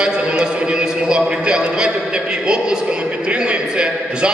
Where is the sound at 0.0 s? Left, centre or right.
Centre.